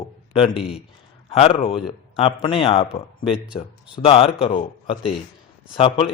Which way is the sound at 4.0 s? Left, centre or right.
Left.